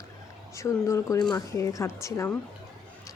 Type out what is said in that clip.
সুন্দর করে মাখিয়ে খাচ্ছিলাম।